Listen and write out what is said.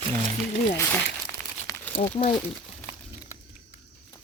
เรื่อยๆจ้ะ ออกใหม่อีก